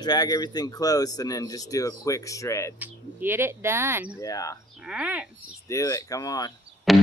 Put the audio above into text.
Drag everything close and then just do a quick shred. Get it done. Yeah. All right. Let's do it. Come on.